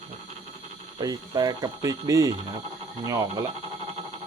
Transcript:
ปีกแตกกับปีกดีนะครับหยอกกันละ